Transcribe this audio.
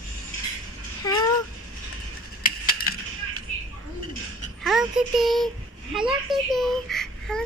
Hello. Hello Kitty. Hello Kitty. Hello.